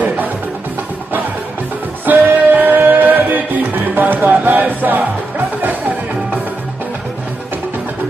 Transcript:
Sẹ́ríkì bí fertilizer.